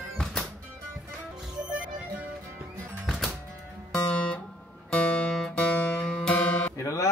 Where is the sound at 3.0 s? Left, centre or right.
Centre.